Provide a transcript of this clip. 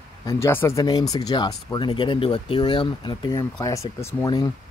And just as the name suggests, we're going to get into Ethereum and Ethereum Classic this morning.